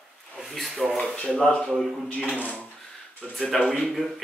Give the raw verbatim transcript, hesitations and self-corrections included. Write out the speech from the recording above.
Ho visto, c'è l'altro, il cugino, lo Z-Wing, che